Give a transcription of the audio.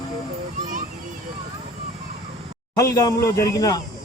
పహల్గామ్లో జరిగిన